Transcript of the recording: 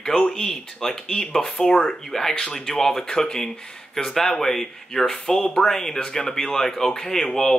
Go eat, like eat before you actually do all the cooking, because that way your full brain is gonna be like, okay, well,